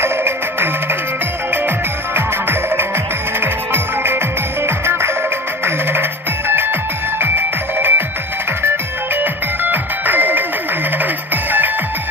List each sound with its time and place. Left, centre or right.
0.0 s music: right
2.1 s music: right